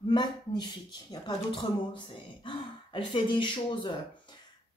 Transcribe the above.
Magnifique, il n'y a pas d'autre mot. Elle fait des choses.